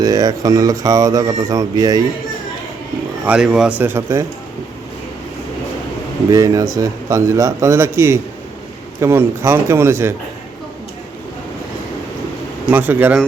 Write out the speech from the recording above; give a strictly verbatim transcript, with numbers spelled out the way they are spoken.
এখন হলো খাওয়া দাওয়া করতেছে আমার বিয়াই, আরিফ আছে সাথে, বিয়াইন আছে, তানজিলা। তানজিলা কি কেমন খাওয়ান, কেমন হয়েছে মাংস? গ্যারান।